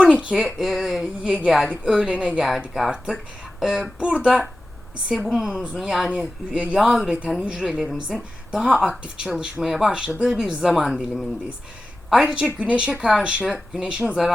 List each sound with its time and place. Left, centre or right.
0.0 s speech: centre
5.1 s speech: centre
6.7 s speech: centre
8.1 s a woman's voice: centre
8.6 s speech: centre
12.2 s speech: centre